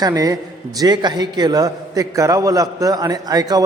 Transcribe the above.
जे काही केलं ते करावं लागतं आणि ऐकावं.